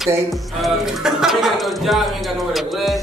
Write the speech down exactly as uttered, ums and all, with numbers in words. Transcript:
Think. Uh, you ain't got no job, you ain't got nowhere to live.